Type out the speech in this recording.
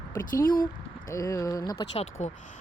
Притіню на початку.